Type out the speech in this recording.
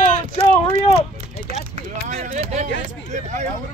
Let's go, hurry up. Hey, Gatsby. Gatsby.